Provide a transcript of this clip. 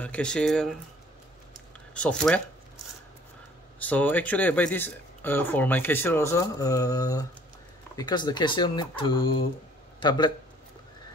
Cashier software. So actually I buy this for my cashier also, because the cashier need to tablet.